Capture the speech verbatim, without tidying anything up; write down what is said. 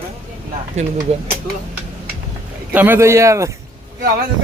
પેલું દુકાન. તમે તો યાર.